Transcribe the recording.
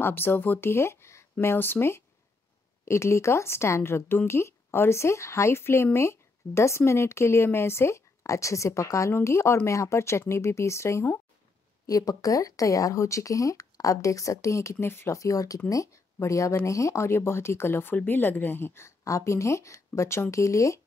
Observe होती है। मैं उसमें इडली का स्टैंड रख दूंगी और इसे हाई फ्लेम में 10 मिनट के लिए मैं इसे अच्छे से पका लूँगी। और मैं यहाँ पर चटनी भी पीस रही हूँ। ये पककर तैयार हो चुके हैं। आप देख सकते हैं कितने फ्लफ़ी और कितने बढ़िया बने हैं और ये बहुत ही कलरफुल भी लग रहे हैं। आप इन्हें बच्चों के लिए